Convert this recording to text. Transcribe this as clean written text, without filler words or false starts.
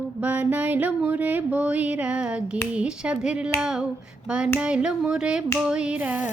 বানাইলো মোরে বৈরাগী, সাধের লাউ বানাইলো মোরে বৈরাগী।